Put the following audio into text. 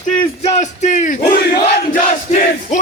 Justice, justice. We want justice.